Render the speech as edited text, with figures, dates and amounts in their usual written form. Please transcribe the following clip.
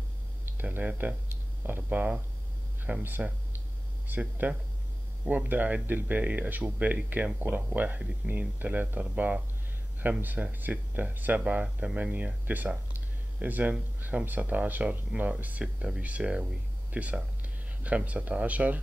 3، 4، 5، 6، وأبدأ أعد الباقي، أشوف باقي كام كرة. 1، 2، 3، 4، 5، 6، 7، 8، 9. إذن 15 ناقص 6 بيساوي 9. 15.